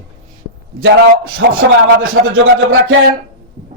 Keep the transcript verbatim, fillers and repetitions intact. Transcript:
যারা সবসময় আমাদের সাথে যোগাযোগ রাখেন।